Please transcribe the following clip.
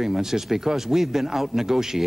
It's because we've been out negotiated.